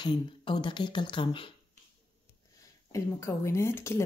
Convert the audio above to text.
أو دقيق القمح. المكونات كلها.